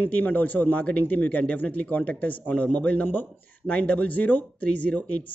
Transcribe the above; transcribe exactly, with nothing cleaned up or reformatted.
Team and also our marketing team, you can definitely contact us on our mobile number nine double zero three zero eight.